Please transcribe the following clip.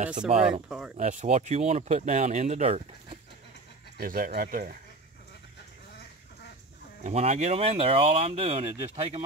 That's the bottom. Root part. That's what you want to put down in the dirt. Is that right there. And when I get them in there, all I'm doing is just taking